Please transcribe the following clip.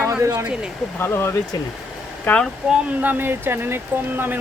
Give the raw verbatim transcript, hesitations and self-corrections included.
আমাদের অনেক খুব ভালোভাবে চেনে, কারণ কম দামে চ্যানেলে কম দামের।